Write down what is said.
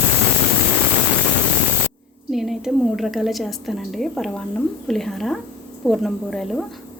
నేనైతే 3 రకాలే చేస్తానండి. పరమాన్నం, పులిహోర, పూర్ణం బూరెలు.